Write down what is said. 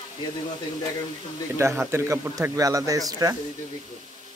এটা হাতের কাপড় থাকবে আলাদা এক্সট্রা।